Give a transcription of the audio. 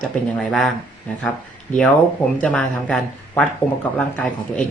จะเป็นอย่างไรบ้างนะครับ เดี๋ยวผมจะมาทำการวัดองค์ประกอบร่างกายของตัวเอง